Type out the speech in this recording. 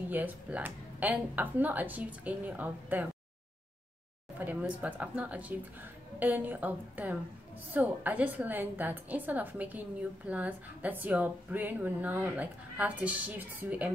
Years plan, and I've not achieved any of them. For the most part, I've not achieved any of them. So I just learned that instead of making new plans that your brain will now like have to shift to and